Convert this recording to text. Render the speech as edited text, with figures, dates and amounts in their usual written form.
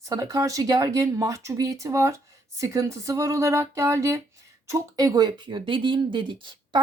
Sana karşı gergin, mahcubiyeti var, sıkıntısı var olarak geldi. Çok ego yapıyor dediğim dedik.